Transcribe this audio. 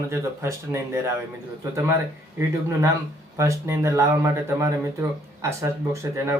છે તો ફર્સ્ટની અંદર આવે મિત્રો. તો તમારે યુટ્યુબનું નામ ફર્સ્ટની અંદર લાવવા માટે તમારે મિત્રો, આ સર્ચ બોક્સ છે તેના.